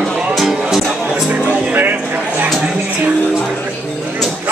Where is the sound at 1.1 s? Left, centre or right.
Right.